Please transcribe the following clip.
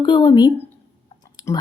আমি।